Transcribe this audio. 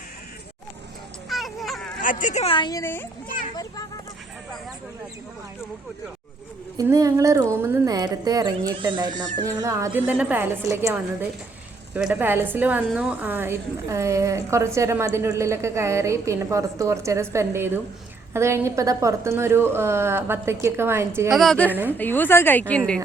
അച്ഛ വാങ്ങിയേ. ഇന്ന് ഞങ്ങൾ റൂമിൽ നിന്ന് നേരത്തെ ഇറങ്ങിയിട്ടുണ്ടായിരുന്നു. അപ്പോൾ ഞങ്ങൾ ആദ്യം തന്നെ പാലസിലേക്കാണ് വന്നത്. ഇവിടെ പാലസിൽ വന്നു, കുറച്ച് നേരം അതിന്റെ ഉള്ളിലൊക്കെ കയറി, പിന്നെ പുറത്ത് കുറച്ച് നേരം സ്പെൻഡ് ചെയ്തു. അത് കഴിഞ്ഞിപ്പോൾ ഇതാ പുറത്തുനിന്നൊരു വത്തയ്ക്കൊക്കെ വാങ്ങിച്ച് കഴിക്കുകയാണ്. യൂസ് അത് കഴിക്കുന്നുണ്ട്.